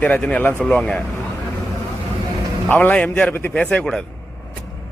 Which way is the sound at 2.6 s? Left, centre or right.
Left.